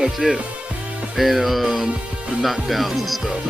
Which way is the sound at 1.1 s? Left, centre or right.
Centre.